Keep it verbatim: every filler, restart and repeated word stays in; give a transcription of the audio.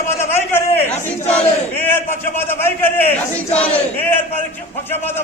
వైఖరి, మేయర్ పక్షపాత వైఖరి, మేయర్ పక్షపాత.